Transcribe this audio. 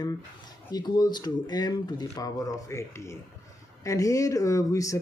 M equals to m to the power of 18. And here we